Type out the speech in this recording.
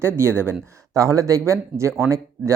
দিয়ে দেবেন। তাহলে দেখবেন যে অনেক।